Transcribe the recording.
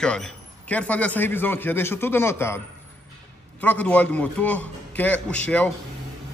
Olha, quero fazer essa revisão aqui, já deixou tudo anotado. Troca do óleo do motor, que é o Shell.